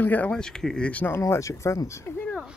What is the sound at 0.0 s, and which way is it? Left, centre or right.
Speech, left.